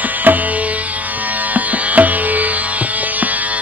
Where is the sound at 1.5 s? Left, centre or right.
Right.